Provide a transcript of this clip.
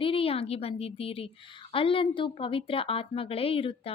ಶರೀರಿಯಾಗಿ ಬಂದಿದ್ದೀರಿ. ಅಲ್ಲಂತೂ ಪವಿತ್ರ ಆತ್ಮಗಳೇ ಇರುತ್ತಾರೆ.